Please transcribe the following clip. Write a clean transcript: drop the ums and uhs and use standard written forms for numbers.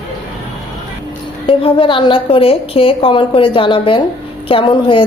এভাবে রান্না করে খেয়ে কমেন্ট করে জানাবেন কেমন হয়েছে।